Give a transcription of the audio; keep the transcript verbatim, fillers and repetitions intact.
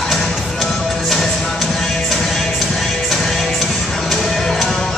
Flow, 'cause that's my thing, thing, thing, thing. I'm good.